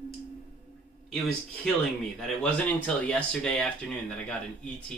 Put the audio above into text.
It was killing me that it wasn't until yesterday afternoon that I got an ETA.